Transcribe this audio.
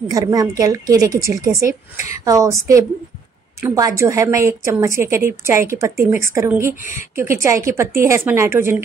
घर में हम केले के छिलके से। और उसके बाद जो है मैं 1 चम्मच के करीब चाय की पत्ती मिक्स करूँगी, क्योंकि चाय की पत्ती है इसमें नाइट्रोजन।